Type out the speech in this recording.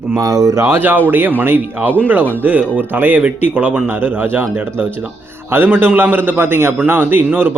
ராஜாவுடைய மனைவி அவங்கள வந்து ஒரு தலையை வெட்டி கொலை பண்ணார் ராஜா அந்த இடத்துல வச்சு தான். அது மட்டும் இல்லாமல் இருந்து பார்த்தீங்க அப்படின்னா வந்து இன்னொரு